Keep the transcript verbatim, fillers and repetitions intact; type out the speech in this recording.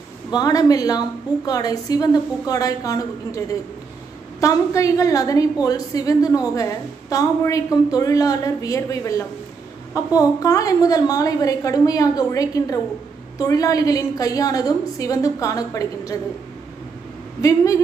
வானமெல்லாம் பூக்காடாய் சிவந்த பூக்காடாய் காணுகின்றது. தம் கைகள் அதனை போல் சிவந்து நோக தாமுழைக்கும் தொழிலாளர் வியர்வை வெள்ளம். அப்போ காலை முதல் மாலை வரை கடுமையாக உழைக்கின்ற தொழிலாளிகளின் கையானதும் சிவந்து காணப்படுகின்றது. விம்முகின்ற.